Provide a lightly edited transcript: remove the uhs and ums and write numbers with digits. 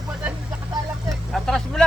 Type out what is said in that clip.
Atras mo lang.